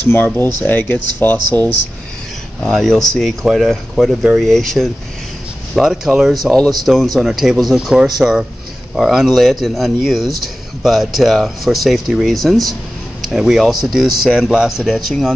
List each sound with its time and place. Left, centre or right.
0.7 s speech: left
2.6 s speech: centre